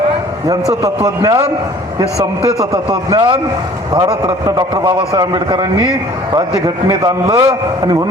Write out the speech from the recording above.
यांचं तत्वज्ञान हे समतेचं तत्वज्ञान भारतरत्न डॉक्टर बाबासाहेब आंबेडकरांनी राज्यघटनेत आणलं आणि म्हणून.